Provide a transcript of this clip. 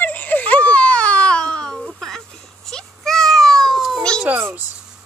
Oh! She fell. Four toes.